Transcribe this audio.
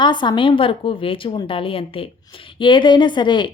ఆ సమయం వరకు వేచి ఉండాలి అంతే. ఏదైనా సరే.